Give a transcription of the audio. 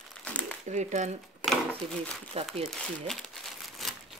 Return policy भी इसकी काफ़ी अच्छी है।